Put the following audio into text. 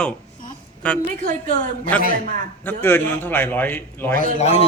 ถ้า ไม่เคยเกิน ไม่ใช่ อะไรมา ถ้าเกินมันเท่าไหร่ร้อยร้อย ร้อย